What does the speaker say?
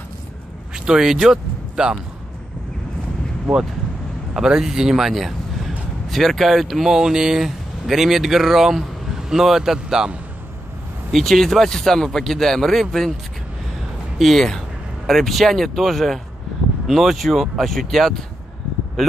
Что идет там. Вот, обратите внимание. Сверкают молнии, гремит гром, но это там. И через 2 часа мы покидаем Рыбинск, и рыбчане тоже ночью ощутят.